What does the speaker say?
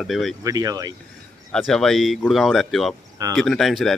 भाई? बढ़िया भाई। अच्छा भाई, गुड़गांव रहते हो आप? हाँ। कितने टाइम से रह